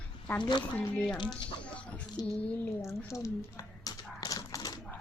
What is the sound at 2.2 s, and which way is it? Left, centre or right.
Speech, left.